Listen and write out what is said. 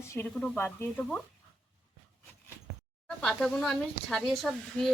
শিরগুলো বাদ দিয়ে দেবো। পাতাগুলো আমি ছাড়িয়ে সব ধুয়ে।